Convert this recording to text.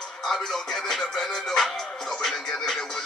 I been on getting the Benador. Stopping and getting it with.